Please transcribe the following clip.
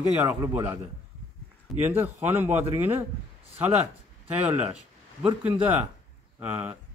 Yaroqli bo'ladi. Endi xonim bodringini salat tayyorlash. Bir kunda.